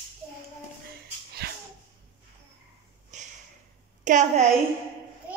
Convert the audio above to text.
¿Qué haces ahí?